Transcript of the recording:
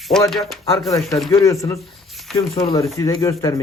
Olacak. Arkadaşlar, görüyorsunuz, tüm soruları size göstermek.